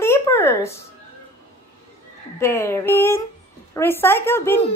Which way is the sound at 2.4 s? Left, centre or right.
Centre.